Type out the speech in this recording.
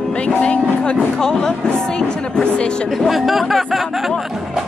Bing bing, Coca-Cola, seat in a procession. What more does one want?